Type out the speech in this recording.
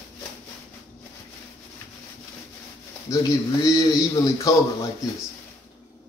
They'll get real evenly covered like this.